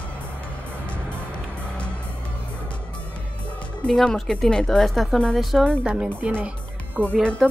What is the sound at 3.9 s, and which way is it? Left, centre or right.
Speech, centre.